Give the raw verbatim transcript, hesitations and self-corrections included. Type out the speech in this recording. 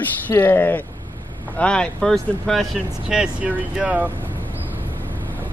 Shit. All right, first impressions, kiss, here we go.